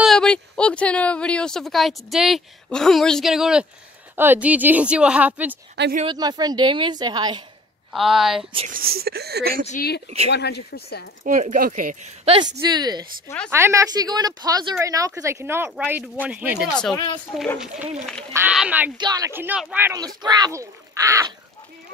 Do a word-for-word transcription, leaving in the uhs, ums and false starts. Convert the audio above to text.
Hello everybody, welcome to another video of Surfer Guy. Today, we're just gonna go to uh, D G and see what happens. I'm here with my friend Damien. Say hi. Hi. Cringy, one hundred percent. Okay, let's do this. I'm actually going to pause it right now because I cannot ride one-handed. So, ah my god, I cannot ride on this gravel. Ah!